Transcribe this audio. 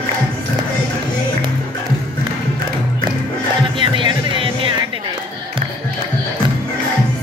அந்த இடது கையத்தையும் ஆட்டுது.